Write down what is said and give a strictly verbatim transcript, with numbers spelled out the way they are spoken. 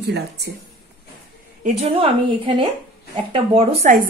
লাগছে। এর জন্য আমি এখানে একটা বড় সাইজ।